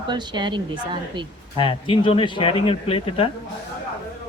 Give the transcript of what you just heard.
People sharing this, aren't we? হ্যাঁ, তিনজনের sharing এর প্লেট এটা।